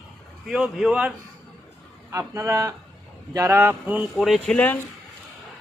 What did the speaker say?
প্রিয় ভিউয়ার্স, আপনারা যারা ফোন করেছিলেন।